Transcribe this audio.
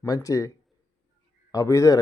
మంచి అభ్యుదయ.